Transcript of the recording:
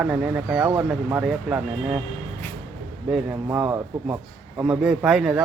ને એને કાંઈ આવવાનું નથી, મારે એકલાને ને બેને ટૂંકમાં અમે બે ભાઈને જ.